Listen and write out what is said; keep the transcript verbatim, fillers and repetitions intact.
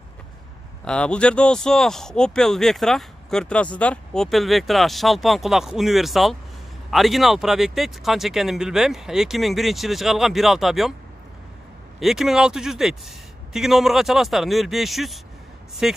Бул жерде болсо Opel Vectra көрүп турасыздар. Opel Vectra шалпан кулак, универсал. Оригинал пробег дейт, канча экенин билбейм. эки миң биринчи жылы чыгарылган, бир алты объем. эки миң алты жүз дейт. Тиги номерге чаласыздар: нөл беш жүз.